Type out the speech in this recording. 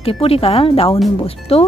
이렇게 뿌리가 나오는 모습도